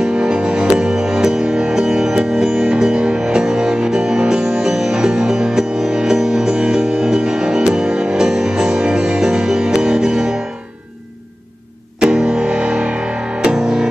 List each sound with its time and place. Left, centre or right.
0.0 s music: centre
12.0 s music: centre